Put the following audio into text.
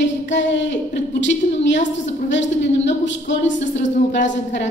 НХК е предпочитано място за провеждане на много школи с разнообразен характер.